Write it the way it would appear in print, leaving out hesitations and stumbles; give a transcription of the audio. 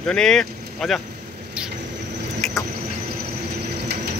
जोनी आजा।